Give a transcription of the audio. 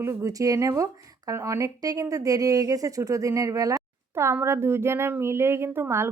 গুছিয়ে নেব, কারণ অনেকটাই কিন্তু দেরি হয়ে গেছে ছোটো দিনের বেলা। তো আমরা দুজনে মিলেই কিন্তু মাল।